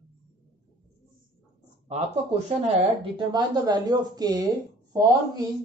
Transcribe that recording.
आपका question है determine the value of k for which।